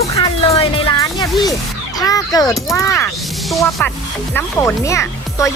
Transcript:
ทุกคันเลยในร้านเนี่ยพี่ ถ้าเกิดว่าตัวปัดน้ำฝนเนี่ยตัว